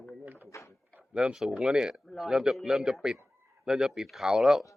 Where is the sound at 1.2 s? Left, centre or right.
Centre.